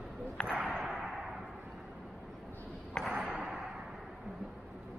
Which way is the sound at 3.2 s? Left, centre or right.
Centre.